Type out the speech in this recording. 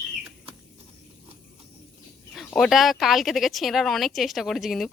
ওটা কালকে থেকে ছেঁড়ার অনেক চেষ্টা করেছি কিন্তু।